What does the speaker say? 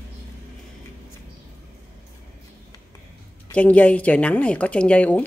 Chanh dây, trời nắng này có chanh dây uống.